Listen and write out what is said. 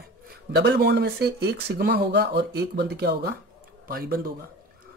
Double bond में से एक सिग्मा होगा और एक बंध क्या होगा, पाई बंध होगा।